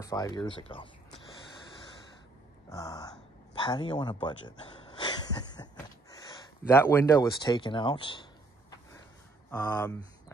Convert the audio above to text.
5 years ago. Patio on a budget. That window was taken out. I